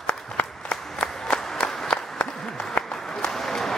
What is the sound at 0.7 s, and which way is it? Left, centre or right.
Applause, left.